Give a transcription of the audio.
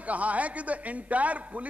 कहा है कि the entire police.